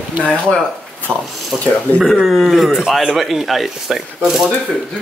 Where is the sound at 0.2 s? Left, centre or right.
Left.